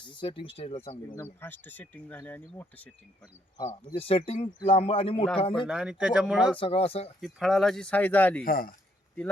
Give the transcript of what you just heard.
Setting स्टेजला चांगली झाली. एकदम फास्ट सेटिंग झाले आणि मोठं सेटिंग पडलं. हा, म्हणजे सेटिंग लांब आणि मोठं आणि लांब पडलं आणि त्याच्यामुळं माल सगळा असं ती फळाला जी साईज आली.